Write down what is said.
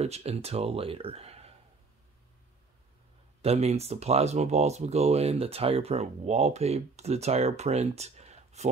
Until later. That means the plasma balls will go in, the tiger print wallpaper, the tiger print.